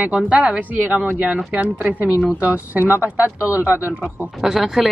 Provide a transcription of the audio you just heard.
De contar, a ver si llegamos ya, nos quedan 13 minutos. El mapa está todo el rato en rojo. Los Ángeles.